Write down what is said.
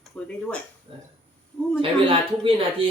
คุยไปด้วย โอ้มัน ใช้เวลาทุกวินาที